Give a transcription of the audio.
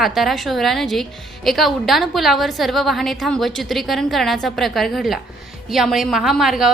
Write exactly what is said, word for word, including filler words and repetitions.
सातारा शहरानजीक एका उड्डाणपुलावर सर्व वाहने थांबवत चित्रीकरण करण्याचा प्रकार घडला. यामुळे महामार्गावर.